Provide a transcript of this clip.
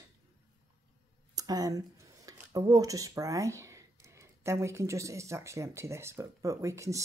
a water spray, then we can just, it's actually empty this, but we can